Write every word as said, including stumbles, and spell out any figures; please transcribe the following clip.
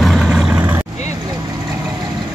Getting it.